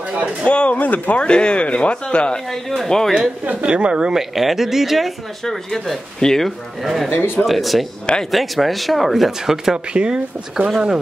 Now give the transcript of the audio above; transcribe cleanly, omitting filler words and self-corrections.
Whoa, I'm in the party. Dude, what the? How you doing? Whoa, you're my roommate and a DJ? That's a nice shirt. Where'd you get that? You? Yeah. Damn, you smell good. See? Hey, thanks, man. I showered. That's hooked up here. What's going on over